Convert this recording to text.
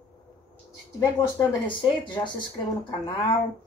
Se estiver gostando da receita, já se inscreva no canal.